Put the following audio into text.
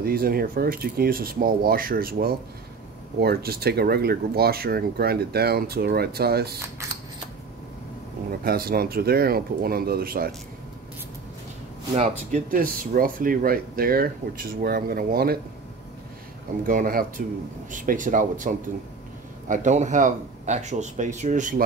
These in here first. You can use a small washer as well, or just take a regular washer and grind it down to the right size. I'm going to pass it on through there, and I'll put one on the other side. Now to get this roughly right there, which is where I'm going to want it, I'm going to have to space it out with something. I don't have actual spacers.